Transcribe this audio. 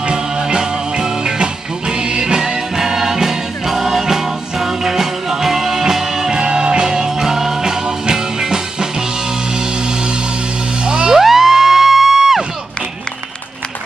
We've been having fun all summer long.